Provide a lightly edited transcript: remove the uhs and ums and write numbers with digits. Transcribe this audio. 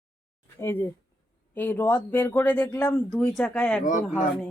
এই যে এই রথ বের করে দেখলাম দুই চাকায় একদম হাওয়া নেই।